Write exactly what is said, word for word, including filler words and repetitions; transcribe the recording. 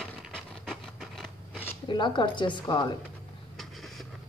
ఇలా కట్ చేసుకోవాలి.